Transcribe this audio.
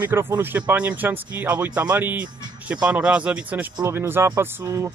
Mikrofonu Štěpán Němčanský a Vojta Malý. Štěpán odházel více než polovinu zápasu.